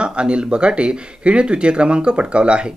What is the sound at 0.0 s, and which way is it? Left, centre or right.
Speech, right.